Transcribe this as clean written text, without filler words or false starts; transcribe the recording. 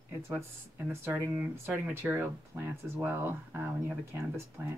It's what's in the starting material plants as well. When you have a cannabis plant.